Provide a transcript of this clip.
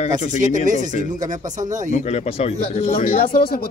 Casi 7 meses y nunca me ha pasado nada. Nunca le ha pasado. La unidad solo se encontró.